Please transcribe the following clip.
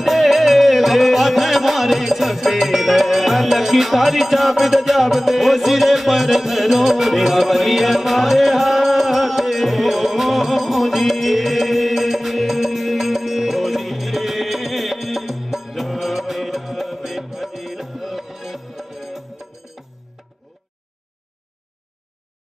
देव। अब माथे मारे छपे है। लखी थारी चाप जाप दे। ओ सिरे पर धरो रे सांवरिया मारे हाथ। ओ जी, ओ जी रे। राम राम भज राम।